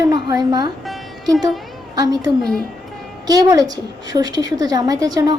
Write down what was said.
জন্য হয় মা, কিন্তু আমি তো মেয়ে। কে বলেছে ষষ্ঠী শুধু জামাইদের জন্য?